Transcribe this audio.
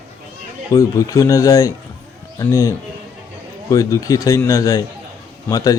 કોઈ ભૂખ્યું ન જાય અને કોઈ દુઃખી થઈને ન જાય. માતાજી.